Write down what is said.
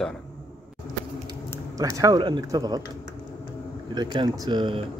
تاعنا. راح تحاول أنك تضغط إذا كانت.